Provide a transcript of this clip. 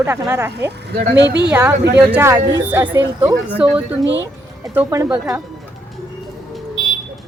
टाकणार आहे. May be या व्हिडिओच्या आधीच असेल तो, सो तुम्ही तो पण बघा.